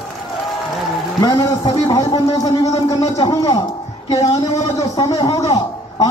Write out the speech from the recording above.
मैं मेरे सभी भाई बंधुओं से निवेदन करना चाहूंगा कि आने वाला जो समय होगा।